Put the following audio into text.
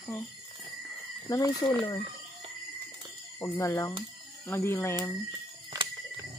Oh. Na may solar. Huwag na lang. Madilim.